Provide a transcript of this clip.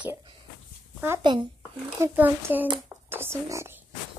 Cute. What happened? I bumped into somebody.